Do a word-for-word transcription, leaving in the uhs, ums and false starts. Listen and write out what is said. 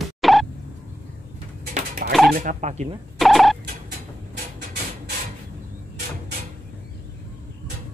ปลากินไหมครับปลากินไหม